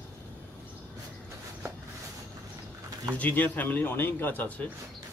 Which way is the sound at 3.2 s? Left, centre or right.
Left.